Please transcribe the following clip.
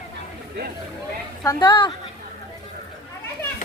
Sandhu.